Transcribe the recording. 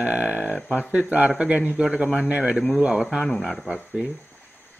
පස්සෙත් අරක ගැන හිතුවට කමක් නෑ වැඩමුළුව අවසන් වුණාට පස්සේ.